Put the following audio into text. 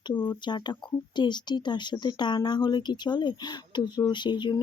তো চাটা খুব টেস্টি, তার সাথে টা না হলে কি চলে? তো সেই জন্য।